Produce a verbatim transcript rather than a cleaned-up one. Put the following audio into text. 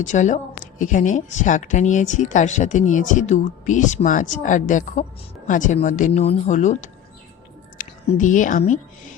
চলো, এখানে শাকটা নিয়েছি, তার সাথে নিয়েছি দু পিস মাছ। আর দেখো, মাছের মধ্যে নুন হলুদ দিয়ে আমি।